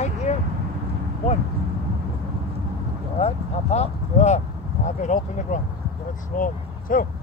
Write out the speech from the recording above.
Right here. One. Good. Hop, hop. Good. Now good. Open the groin. Good. Slowly. Two.